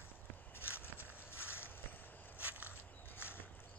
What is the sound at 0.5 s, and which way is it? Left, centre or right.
Walk, left.